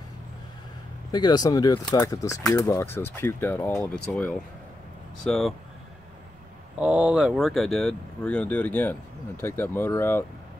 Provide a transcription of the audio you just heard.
I think it has something to do with the fact that this gearbox has puked out all of its oil. So all that work I did, we're going to do it again. I'm going to take that motor out.